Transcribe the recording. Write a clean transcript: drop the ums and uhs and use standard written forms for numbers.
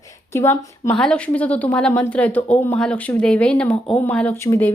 किंवा महालक्ष्मीचा जो तुम्हाला मंत्र येतो, ओम महालक्ष्मी देवे नमः, ओम महालक्ष्मी देवे.